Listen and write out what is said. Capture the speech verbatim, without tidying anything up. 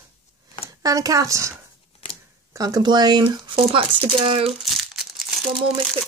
And a cat. Can't complain. Four packs to go. One more mythic.